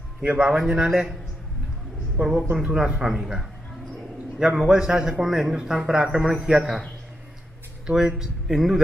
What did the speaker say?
ये बावन जिनालय और वो कुंथुनाथ स्वामी का। जब मुगल शासकों ने हिंदुस्तान पर आक्रमण किया था तो एक हिंदू।